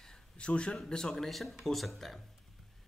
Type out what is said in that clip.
Social disorganisation हो सकता है।